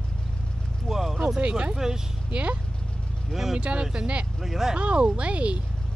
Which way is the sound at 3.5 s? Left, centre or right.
Right.